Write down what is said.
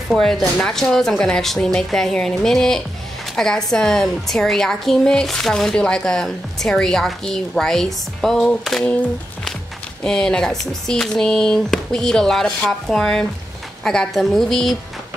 For the nachos, I'm gonna actually make that here in a minute. I got some teriyaki mix. I'm gonna do like a teriyaki rice bowl thing. And I got some seasoning. We eat a lot of popcorn. I got the movie.